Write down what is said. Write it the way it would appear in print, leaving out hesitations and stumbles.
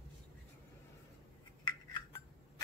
(no speech)